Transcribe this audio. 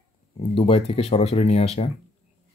Dubai থেকে সরাসরি নিয়ে আসা।